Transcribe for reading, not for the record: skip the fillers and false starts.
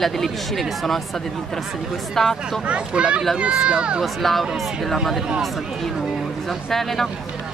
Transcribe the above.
Delle piscine che sono state di interesse di quest'atto, con la Villa Rustica o Duos Lauros della madre di Costantino di Sant'Elena.